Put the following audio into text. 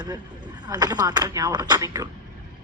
അതിൽ മാത്രം ഞാൻ ഉറച്ചു നിൽക്കുള്ളൂ.